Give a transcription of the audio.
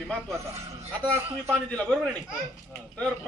महत्वाचा. आता आज तुम्ही पाणी दिला, बरोबर आहे नाही? तर.